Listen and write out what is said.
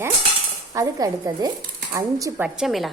அதுக்கு அடுத்தது 5 பச்சை மிளகாய்.